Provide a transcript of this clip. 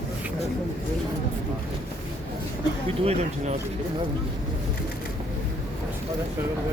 Bir dua edelim şimdi abi.